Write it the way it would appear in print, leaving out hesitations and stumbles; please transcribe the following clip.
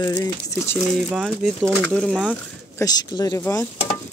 Renk seçeneği var ve dondurma kaşıkları var.